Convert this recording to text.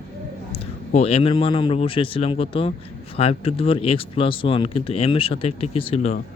ও M এর মান আমরা বসিয়েছিলাম কত? Five to the power x plus one। কিন্তু এম এর সাথে একটা কী ছিল?